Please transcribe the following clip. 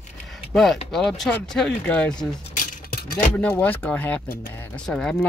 But what I'm trying to tell you guys is, you never know what's gonna happen, man. That's why I'm